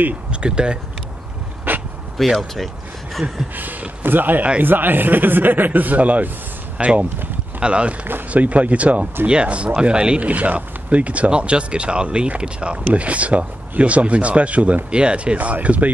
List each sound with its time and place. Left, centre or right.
0.3 s speech: right
1.7 s dog: right
2.3 s speech: centre
3.5 s speech: right
6.8 s speech: right
10.3 s speech: right